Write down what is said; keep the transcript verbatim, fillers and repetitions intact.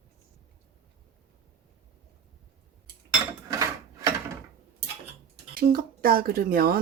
싱겁다 그러면.